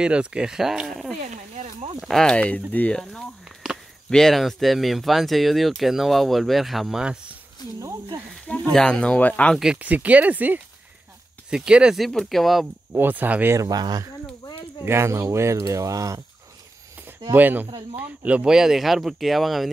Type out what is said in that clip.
Que ja. Sí, en menear el monte. Ay, Dios. Vieran ustedes mi infancia, yo digo que no va a volver jamás. Y nunca. Ya no va. Aunque si quiere, sí. Si quiere, sí, porque va a saber, va. Ya no vuelve. Ya no vuelve, va. Bueno, los voy a dejar porque ya van a venir.